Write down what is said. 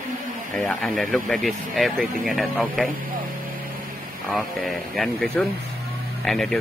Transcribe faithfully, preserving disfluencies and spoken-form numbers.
Yeah, and look like this, everything is okay. Okay, then gesund and.